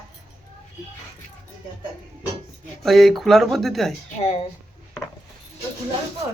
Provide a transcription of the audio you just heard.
ওই এই খোলার উপর দিতে হয়। হ্যাঁ।